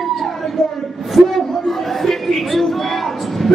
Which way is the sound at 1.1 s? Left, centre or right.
Centre.